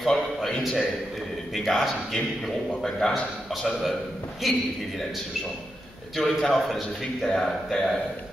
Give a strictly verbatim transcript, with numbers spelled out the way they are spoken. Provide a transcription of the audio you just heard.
Folk at indtage øh, Benghazi, generobre Benghazi, og så har det været en helt, helt, helt, helt anden situation. Det var den klare opfattelse, jeg fik, da jeg, da jeg.